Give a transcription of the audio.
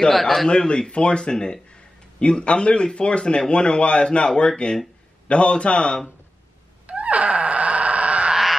I'm literally forcing it. I'm literally forcing it, wondering why it's not working the whole time.